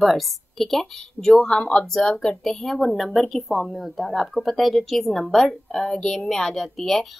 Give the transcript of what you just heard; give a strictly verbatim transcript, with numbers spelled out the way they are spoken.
ठीक है, जो हम ऑब्जर्व करते हैं वो नंबर की फॉर्म में होता है और आपको पता है जो चीज़ नंबर गेम में आ जाती है।